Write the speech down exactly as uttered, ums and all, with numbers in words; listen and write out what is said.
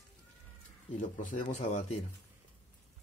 Y lo procedemos a batir.